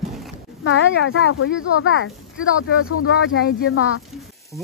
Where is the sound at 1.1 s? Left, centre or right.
Left.